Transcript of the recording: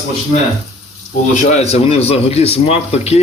Смачне. Получається, вони взагалі смак такий.